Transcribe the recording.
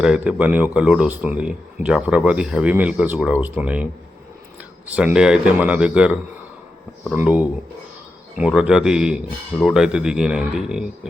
అయితే బన్నీ ఒక లోడ్ వస్తుంది. జాఫరాబాదీ హెవీ మిల్కర్స్ కూడా వస్తున్నాయి. సండే అయితే మన దగ్గర 2 ముర్రజాతి లోడ్ అయితే దిగినైంది.